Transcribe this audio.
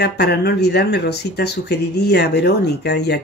Para no olvidarme, Rosita, sugeriría a Verónica y a